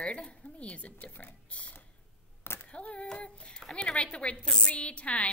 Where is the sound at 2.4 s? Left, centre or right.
Left.